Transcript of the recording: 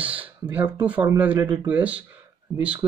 We have two formulas related to S, V square.